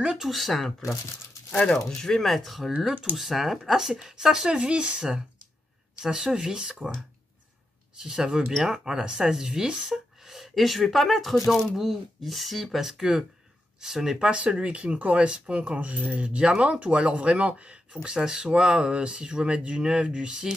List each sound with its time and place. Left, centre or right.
0.1 s speech: centre
2.0 s speech: centre
2.2 s speech: centre
4.5 s speech: right
6.0 s speech: centre
8.0 s speech: centre
8.5 s speech: centre
9.8 s speech: centre
12.8 s speech: centre
14.6 s speech: right
18.0 s speech: centre